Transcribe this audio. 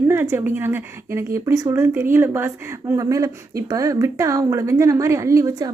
என்ன ஆச்சு அப்படிங்கிறாங்க. எனக்கு எப்படி சொல்கிறதுன்னு தெரியல பாஸ், உங்கள் மேலே இப்போ விட்டால் உங்களை வெஞ்சன மாதிரி அள்ளி வச்சு.